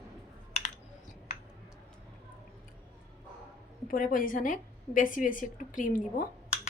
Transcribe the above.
উপরে পজিশানে বেশি বেশি একটু ক্রিম দিব।